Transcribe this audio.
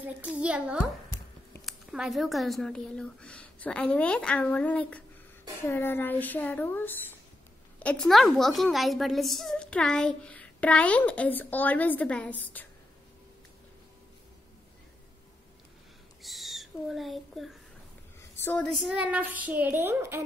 Like yellow. My favorite color is not yellow. So anyways, I'm gonna like shade our eyeshadows. It's not working, guys, but let's just try. Trying is always the best. So this is enough shading, and